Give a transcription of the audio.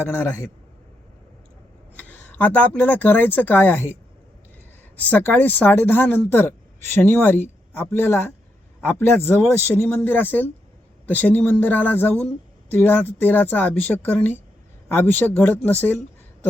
लागणार आहेत. आता आपल्याला करायचं काय आहे? सकाळी 10:30 नंतर शनिवारी आपल्याला आपल्या जवळ शनी मंदिर असेल तर शनी मंदिराला जाऊन तिळा तेलाचा अभिषेक करणे. अभिषेक घडत नसेल तर